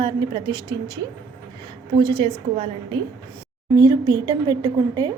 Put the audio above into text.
వారిని ప్రతిష్ఠించి పూజ చేసుకోవాలండి. మీరు పీఠం పెట్టుకుంటే.